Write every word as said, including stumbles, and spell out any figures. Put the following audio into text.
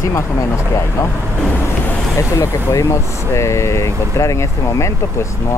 Sí, más o menos que hay, ¿no? Eso es lo que pudimos eh, encontrar en este momento, pues no.